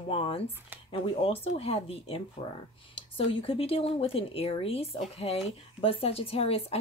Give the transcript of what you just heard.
Wands, and we also have the Emperor. So you could be dealing with an Aries, okay? But Sagittarius, I